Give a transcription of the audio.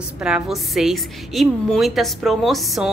Para vocês e muitas promoções.